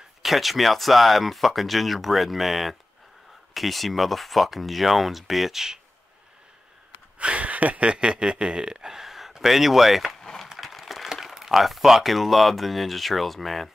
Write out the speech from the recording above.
Catch me outside, I'm a fucking gingerbread man. Casey motherfucking Jones, bitch. But anyway, I fucking love the Ninja Turtles, man.